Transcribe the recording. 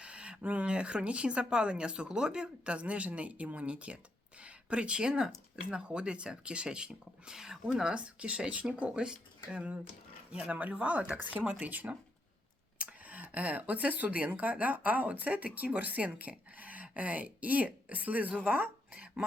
Хронічні запалення суглобів та знижений імунітет. Причина знаходиться в кишечнику. У нас в кишечнику, ось я намалювала так схематично. Оце судинка, да, а оце такі ворсинки. І слизова.